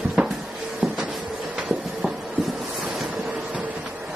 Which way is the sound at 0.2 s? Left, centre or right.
Centre.